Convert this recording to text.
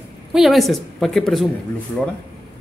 Muy a veces, ¿para qué presumo? Blue Flora.